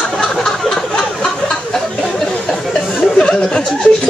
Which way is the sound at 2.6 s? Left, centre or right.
Centre.